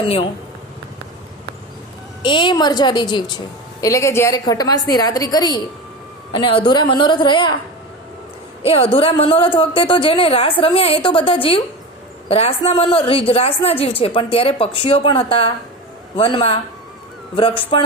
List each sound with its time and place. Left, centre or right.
0.0 s a woman's voice: left
2.2 s a woman's voice: centre
8.6 s a woman's voice: left